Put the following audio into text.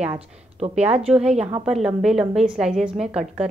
प्याज। तो प्याज जो है यहाँ पर लंबे लंबे स्लाइसेस में कट कर।